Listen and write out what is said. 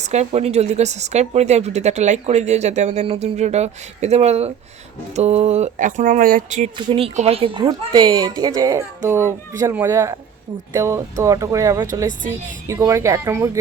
Subscribe করিনি, জলদি করে সাবস্ক্রাইব করে দিও, আর ভিডিওতে একটা লাইক করে দিও, যাতে আমাদের নতুন ভিডিওটা পেতে পারো। তো এখন আমরা যাচ্ছি একটুখানি ইকো পার্কে ঘুরতে, ঠিক আছে? তো বিশাল মজা, ঘুরতে যাবো। তো অটো করে আমরা চলে এসেছি ইকো পার্কে 1 নম্বর।